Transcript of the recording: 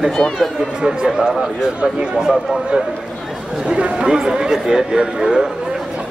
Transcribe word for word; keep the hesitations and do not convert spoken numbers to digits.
ནི concert གི ticket 제 다나 ཡོད སང ཉིན དགོང དག concert ཡིན། འདི གི ticket དེ དེ ཡོད།